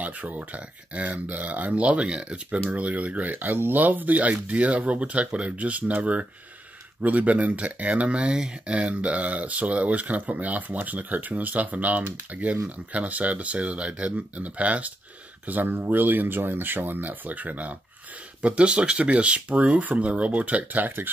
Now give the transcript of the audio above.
Watch Robotech, and I'm loving it. It's been really, really great. I love the idea of Robotech, but I've just never really been into anime, and so that always kind of put me off from watching the cartoon and stuff. And now I'm kind of sad to say that I didn't in the past, because I'm really enjoying the show on Netflix right now. But this looks to be a sprue from the Robotech Tactics.